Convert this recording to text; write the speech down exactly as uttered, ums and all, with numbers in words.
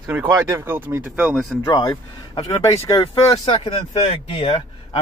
It's gonna be quite difficult for me to film this and drive. I'm just gonna basically go first, second and third gear.